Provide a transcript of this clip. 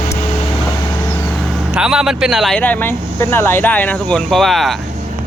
ถามว่ามันเป็นอะไรได้ไหม เป็นอะไรได้นะทุกคน เพราะว่า